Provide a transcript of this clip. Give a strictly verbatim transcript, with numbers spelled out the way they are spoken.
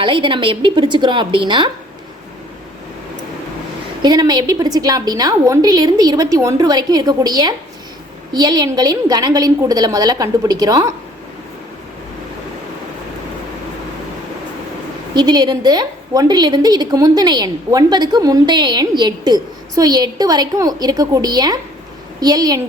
இதை நம்ம எப்படி பிரிச்சுக்கிறோம் அப்படின்னா இதை நம்ம எப்படி பிரிச்சுக்கலாம் அப்படின்னா ஒன்றிலிருந்து இருபத்தி ஒன்று வரைக்கும் இருக்கக்கூடிய இயல் எண்களின் கணங்களின் கூடுதலை முதல்ல கண்டுபிடிக்கிறோம். இதிலிருந்து ஒன்றிலிருந்து இதுக்கு முந்தின எண் ஒன்பதுக்கு முந்தைய எண் எட்டு. ஸோ எட்டு வரைக்கும் இருக்கக்கூடிய இயல் எண்.